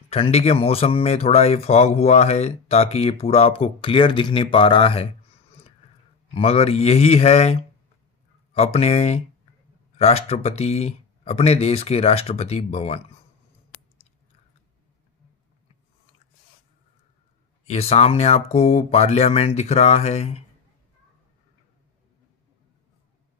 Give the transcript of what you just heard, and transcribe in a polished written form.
ठंडी के मौसम में थोड़ा ये फॉग हुआ है ताकि ये पूरा आपको क्लियर दिख नहीं पा रहा है, मगर यही है अपने देश के राष्ट्रपति भवन। ये सामने आपको पार्लियामेंट दिख रहा है।